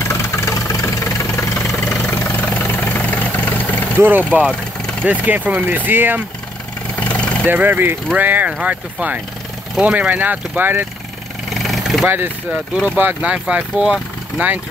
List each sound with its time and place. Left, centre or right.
0.0 s vehicle: left
2.1 s vehicle: left
3.9 s speech: right
4.5 s vehicle: centre
5.0 s speech: right
7.0 s vehicle: centre
7.4 s speech: right
11.5 s vehicle: centre
12.8 s speech: right